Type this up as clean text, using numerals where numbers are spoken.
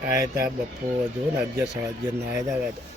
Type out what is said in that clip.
આવ્યા હતા બપોર જો ને 11, 11:30ના આવ્યા હતા.